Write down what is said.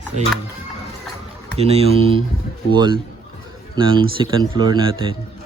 Ayun. Yun na yung wall ng second floor natin.